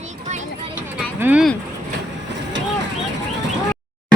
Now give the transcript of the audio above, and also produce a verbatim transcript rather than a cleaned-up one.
હમ.